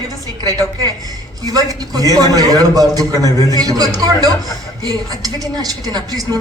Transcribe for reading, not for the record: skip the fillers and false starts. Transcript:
Secret, okay? ಇವಾಗ ಇಲ್ಲಿ ಏನೇನೋ ಕುತ್ಕೊಂಡು ಹೇಳ್ಬಾರ್ದು ಕಣೆ ವೇದಿಕೆ ಇಲ್ಲಿ ಮೇಲೆ. ಕುತ್ಕೊಂಡು, ಏ ಅದ್ವಿತಿನ ಅಶ್ವಿತಿನ ಪ್ಲೀಸ್.